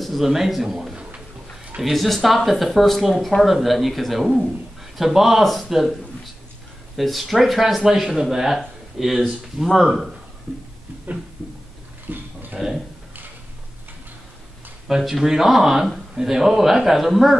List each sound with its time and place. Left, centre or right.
0.0 s a man's voice: centre
7.0 s a man's voice: centre
12.1 s a sound: right
12.5 s speech: centre
14.9 s speech: centre